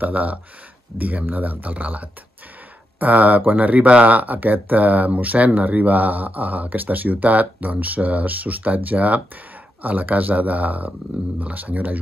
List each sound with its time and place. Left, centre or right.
0.0 s speech: right